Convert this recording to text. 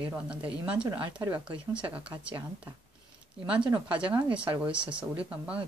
이루었는데 이만주는 알타리와 그 형세가 같지 않다. 이만주는 파정항에 살고 있어서 우리 변방의